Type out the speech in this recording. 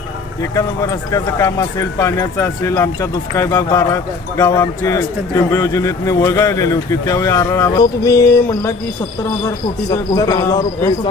एका नंबर रस्त्याचं काम असेल, पाण्याचं असेल, आमच्या दुष्काळी भाग 12 गाव आमची टेंभू योजनेतने वगळलेली होती, त्यावेळी RR तो तुम्ही म्हणला की 70,000 कोटीचा घोटाळा. 70,000 रुपयेचा.